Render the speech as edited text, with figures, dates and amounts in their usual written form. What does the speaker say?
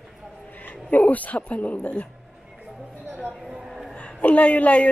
Yung usapan ng dalawa. Ang layo-layo.